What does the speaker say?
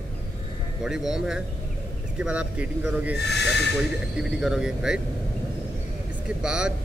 Body warm है, इसके बाद आप स्केटिंग करोगे या फिर कोई भी एक्टिविटी करोगे, राइट। इसके बाद।